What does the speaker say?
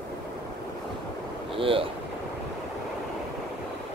Yeah.